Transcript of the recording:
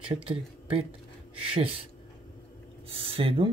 4, 5, 6, 7.